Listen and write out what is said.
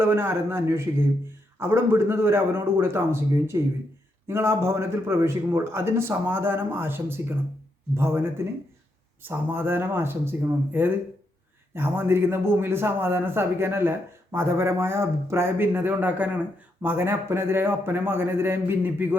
ആരെന്ന് അന്വേഷിക്കുകയും അവിടം വിടുന്നതുവരെ അവനോടുകൂടെ താമസിക്കുകയും ചെയ്യുവിൻ. നിങ്ങൾ ആ ഭവനത്തിൽ പ്രവേശിക്കുമ്പോൾ അതിന് സമാധാനം ആശംസിക്കണം. ഭവനത്തിന് സമാധാനം ആശംസിക്കണം. ഏത്? ഞാൻ വന്നിരിക്കുന്ന ഭൂമിയിൽ സമാധാനം സ്ഥാപിക്കാനല്ല, മതപരമായ അഭിപ്രായ ഭിന്നത ഉണ്ടാക്കാനാണ്. മകനെ അപ്പനെതിരായും അപ്പനെ മകനെതിരായും ഭിന്നിപ്പിക്കുക.